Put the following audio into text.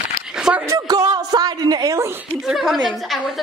Why would you go outside and the aliens are coming? I want them.